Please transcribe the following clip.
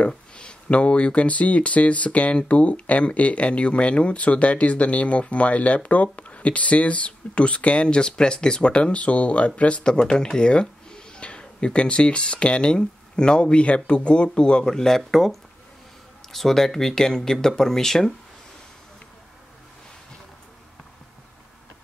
Now you can see it says scan to MANU menu. So that is the name of my laptop. It says to scan, just press this button. So I press the button here. You can see it's scanning. Now we have to go to our laptop so that we can give the permission.